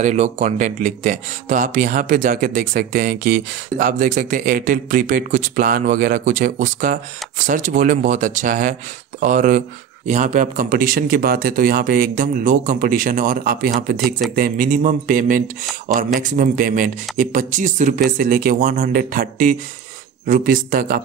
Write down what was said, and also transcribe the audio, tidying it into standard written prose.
लोग कंटेंट लिखते हैं। तो आप यहाँ पे जाके देख सकते हैं कि आप देख सकते हैं एयरटेल प्रीपेड कुछ प्लान वगैरह कुछ है, उसका सर्च वॉल्यूम बहुत अच्छा है। और यहाँ पे आप कंपटीशन की बात है तो यहाँ पे एकदम लो कंपटीशन है। और आप यहाँ पे देख सकते हैं मिनिमम पेमेंट और मैक्सिमम पेमेंट ये 25 रुपये से लेके 130 रुपीज़ तक आप।